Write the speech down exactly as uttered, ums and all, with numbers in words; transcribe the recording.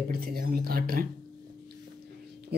எப்படி செஞ்சேன் உங்களுக்கு காட்டுறேன்.